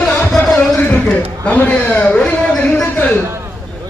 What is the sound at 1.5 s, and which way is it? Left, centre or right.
A man's voice, centre.